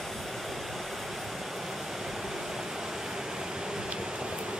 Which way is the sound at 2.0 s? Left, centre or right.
Centre.